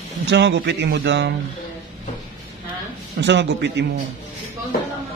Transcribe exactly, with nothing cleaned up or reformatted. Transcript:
Unsa nga gupit imo, dam? Ha? Unsa nga gupit imo?